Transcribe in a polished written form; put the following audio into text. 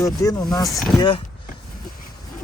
Один у нас є.